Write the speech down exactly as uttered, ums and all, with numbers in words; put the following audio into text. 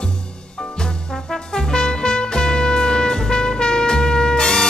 (no speech)